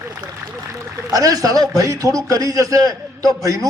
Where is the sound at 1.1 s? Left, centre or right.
Right.